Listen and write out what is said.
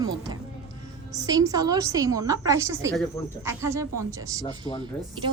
মধ্যে same salwar, same ওড়না, প্রাইসটা same. 1050। 1050। Last one dress. এটা।